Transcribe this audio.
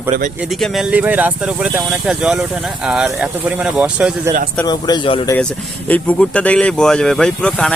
উপরে ভাই। এদিকে মেনলি ভাই রাস্তার উপরে তেমন একটা জল ওঠে না, আর এত পরিমাণে বর্ষা হয়েছে যে রাস্তার উপরে জল উঠে গেছে। এই পুকুরটা দেখলেই বোঝা যাবে ভাই, পুরো কানা।